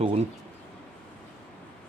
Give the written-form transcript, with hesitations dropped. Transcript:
0